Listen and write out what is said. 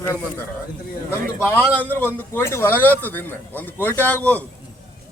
ಬಂದಾರ. ನಮ್ದು ಬಹಳ ಅಂದ್ರೆ 1 ಕೋಟಿ ಒಳಗಾಗ್ತದ, ಇನ್ನ 1 ಕೋಟಿ ಆಗ್ಬೋದು.